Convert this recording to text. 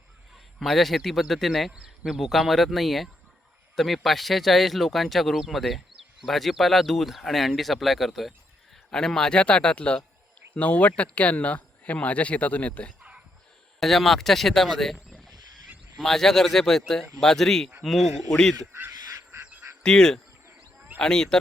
माझ्या शेती पद्धतीने मी भुका मरत नाही आहे, तर मी 540 लोकांच्या ग्रुपमध्ये भाजीपाला, दूध आणि अंडी सप्लाय करतो आहे आणि माझ्या ताटातलं 90% अन्न हे माझ्या शेतातून येतं आहे. माझ्या मागच्या शेतामध्ये माझ्या गरजेपर्यंत बाजरी, मूग, उडीद, तीळ आणि इतर.